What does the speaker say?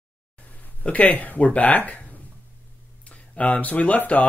Okay, we're back. So we left off.